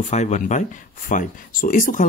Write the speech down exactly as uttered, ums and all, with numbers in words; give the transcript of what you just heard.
Five one by five. So यसो खालको।